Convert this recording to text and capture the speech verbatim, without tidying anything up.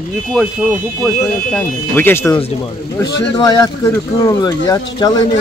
यह कोच थो who coach थो। वह क्या तुहज डिमांड? अस दपान यथ करियो कम लग, यथ चलनी।